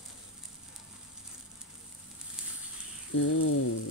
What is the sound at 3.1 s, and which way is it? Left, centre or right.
Speech, left.